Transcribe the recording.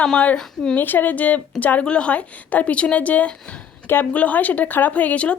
আমার মিক্সারের যে জারগুলো হয় তার পিছনে যে ক্যাপগুলো হয় সেটা খারাপ হয়ে গেছিলো।